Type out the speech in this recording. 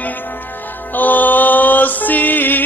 Así.